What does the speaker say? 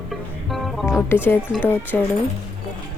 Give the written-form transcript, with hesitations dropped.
ఒట్టి చేతులతో వచ్చాడు.